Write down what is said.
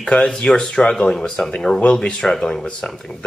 Because you're struggling with something or will be struggling with something.